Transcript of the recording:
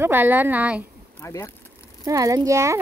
Lúc là lên rồi. Ai biết? Lúc là lên giá.